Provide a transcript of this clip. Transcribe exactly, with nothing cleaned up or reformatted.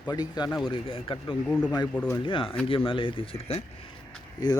படிக்கான ஒரு கட்டம் கூண்டு மாதிரி போடுவோம் இல்லையா, அங்கேயும் மேலே ஏற்றி வச்சுருக்கேன். இதுதான்.